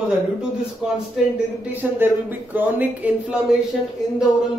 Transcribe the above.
Due to this constant irritation, there will be chronic inflammation in the oral